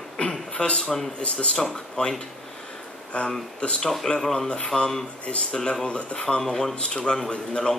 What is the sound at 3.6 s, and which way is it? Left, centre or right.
Speech, left.